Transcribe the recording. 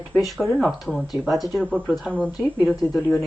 পেশ করেন অর্থমন্ত্রী। বাজেটের উপর প্রধানমন্ত্রী, বিরোধী দলীয়।